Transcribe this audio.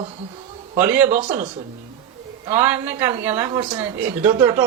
হলিয়ে box নশুননি। ও, এমনি গালিগালা করছে না। এটা তো একটা।